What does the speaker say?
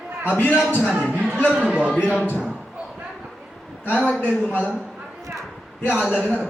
अभिराम छान आहे, हिटलर नको, अभिराम छान. काय वाटतंय तुम्हाला? ते लग्न.